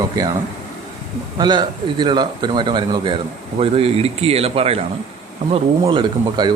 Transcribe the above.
ഒക്കെയാണ്. നല്ല രീതിയിലുള്ള പെരുമാറ്റവും കാര്യങ്ങളൊക്കെ ആയിരുന്നു. അപ്പോൾ ഇത് ഇടുക്കി ഏലപ്പാറയിലാണ്. നമ്മൾ റൂമുകൾ എടുക്കുമ്പോൾ കഴിവ്.